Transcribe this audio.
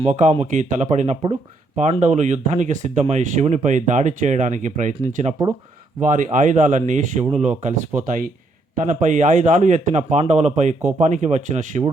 ముఖాముఖి తలపడినప్పుడు పాండవులు యుద్ధానికి సిద్ధమై శివునిపై దాడి చేయడానికి ప్రయత్నించినప్పుడు వారి ఆయుధాలన్నీ శివునిలో కలిసిపోతాయి. తనపై ఆయుధాలు ఎత్తిన పాండవులపై కోపానికి వచ్చిన శివుడు.